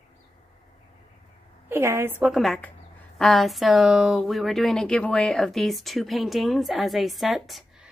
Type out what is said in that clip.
Hey guys, welcome back. So we were doing a giveaway of these two paintings as a set.